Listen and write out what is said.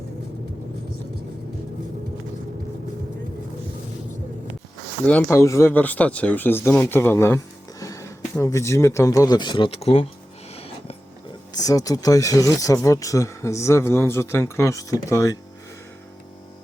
Lampa już we warsztacie, już jest zdemontowana. No, widzimy tą wodę w środku. Co tutaj się rzuca w oczy z zewnątrz, że ten klosz tutaj.